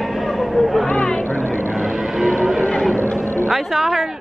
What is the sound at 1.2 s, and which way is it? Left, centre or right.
Vehicle, left.